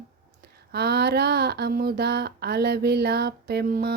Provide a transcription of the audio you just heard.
ஆரா அமுதா அளவிலா பெம்மா.